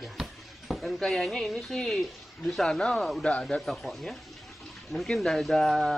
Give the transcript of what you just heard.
Dan kayaknya ini sih di sana udah ada tokonya. Mungkin udah ada.